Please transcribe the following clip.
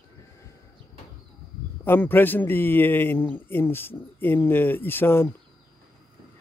I'm presently in Isan.